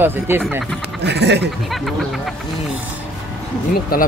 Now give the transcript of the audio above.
Ase, taste nai. Nimok tala.